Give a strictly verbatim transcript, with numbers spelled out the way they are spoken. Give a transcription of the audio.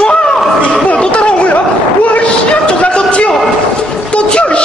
와! 뭐야, 또 따라온 거야? 와, 씨, 또, 나 또 튀어! 또 튀어!